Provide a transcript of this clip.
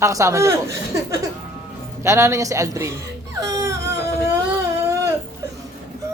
Ah, kasama niyo po. Kano niya si Aldrin?